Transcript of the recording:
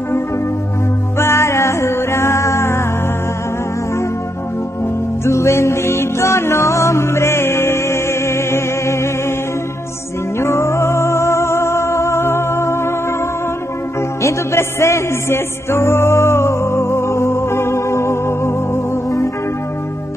Para adorar tu bendito nombre, Señor. En tu presencia estoy.